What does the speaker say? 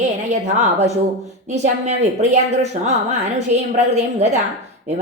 യഥാ പശു നിശമ്യ വിപ്രിയം കൃഷ്ണോ മാനുഷീം പ്രകൃതിം ഗത.